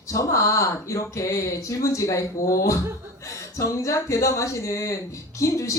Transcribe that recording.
저만 이렇게 질문지가 있고 정작 대답하시는 김준식.